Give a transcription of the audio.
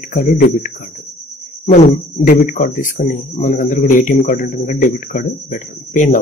Card, debit card. మనం debit card తీసుకొని, మనకందరూ కూడా ఏటీఎం కార్డు ఉంటుంది కాబట్టి debit card better. Pay now.